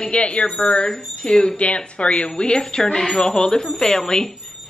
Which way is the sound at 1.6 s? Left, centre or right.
Left.